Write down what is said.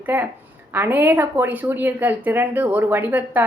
அநேக கோடி சூரியர்கள் திரண்டு ஒரு வடிவத்தால்.